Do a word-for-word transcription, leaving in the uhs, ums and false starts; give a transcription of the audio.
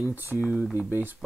Into the base.